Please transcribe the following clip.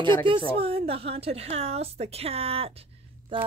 Look at this one, the haunted house, the cat, the